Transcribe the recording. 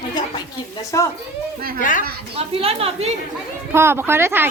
มันจะไปกินแล้วชอบ มาพี่แล้วมาพี่ พ่อบ่ค่อยได้ถ่าย